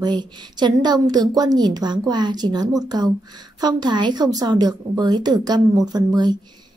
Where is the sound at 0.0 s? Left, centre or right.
Centre.